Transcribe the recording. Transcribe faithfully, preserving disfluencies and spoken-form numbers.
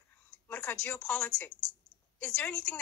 Marka geopolitics, is there anything?